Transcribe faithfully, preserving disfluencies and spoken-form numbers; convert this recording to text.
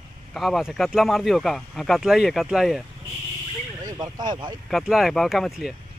क्या बात है, कतला मार दी हो का? हाँ कतला ही है, कतला ही है। अरे बड़का है भाई, कतला है, बड़का मछली है।